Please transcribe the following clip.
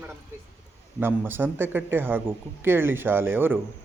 ನಮ್ಮ ಸಂತೆಕಟ್ಟೆ ಹಾಗೂ ಕುಕ್ಕೆಹಳ್ಳಿ ಶಾಲೆಯವರು.